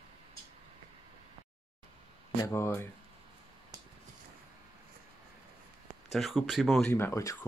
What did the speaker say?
Neboj. Trošku přimouříme očko.